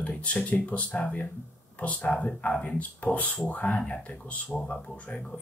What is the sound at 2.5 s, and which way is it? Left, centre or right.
Speech, centre.